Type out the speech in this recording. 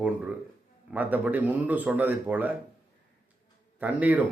ஒன்று. மற்றபடி முன்பு சொன்னதைப் போல தண்ணீரும்.